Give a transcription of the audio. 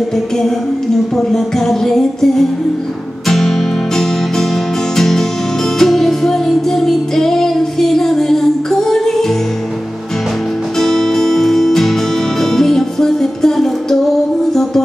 Pequeño por la carretera. Lo tuyo fue la intermitencia y la melancolía. Lo mío fue aceptarlo todo.